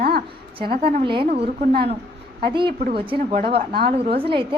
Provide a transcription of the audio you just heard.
చిన్నతనం లేని ఊరుకున్నాను. అది ఇప్పుడు వచ్చిన గొడవ. 4 రోజులైతే.